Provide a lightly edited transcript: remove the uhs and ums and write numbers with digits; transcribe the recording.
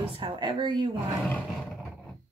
However you want.